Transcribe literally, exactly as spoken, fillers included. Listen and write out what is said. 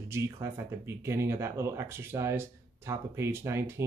G clef at the beginning of that little exercise, top of page nineteen.